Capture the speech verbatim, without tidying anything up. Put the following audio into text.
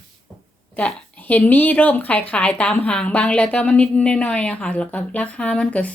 ก็เห็นมีเริ่มขายขายตามห้างบ้างแล้วแต่มันนิดหน่อยๆอะค่ะ แล้วก็ราคามันก็